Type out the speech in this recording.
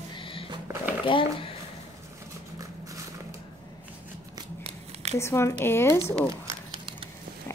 Go again. This one is, oh, right.